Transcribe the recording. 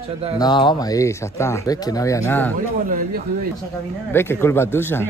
No, vamos ahí, ya está. ¿Ves que no había nada? ¿Ves que es culpa tuya?